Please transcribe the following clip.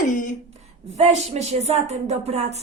Weźmy się zatem do pracy.